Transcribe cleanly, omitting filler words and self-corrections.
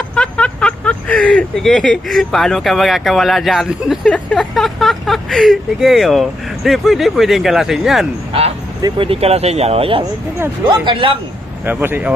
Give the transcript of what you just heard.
Sige, paano ka makakawala dyan? Sige, oh. Di pwedeng kalasin yan. Ha? Di pwedeng kalasin yan. Oh, yan, ganyan. Sige. Luwagan lang. Tapos, oh.